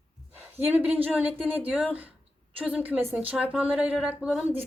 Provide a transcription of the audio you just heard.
21. örnekte ne diyor? Çözüm kümesini çarpanlara ayırarak bulalım.